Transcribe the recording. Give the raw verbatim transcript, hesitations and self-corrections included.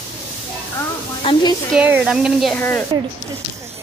I'm too scared. I'm gonna get hurt.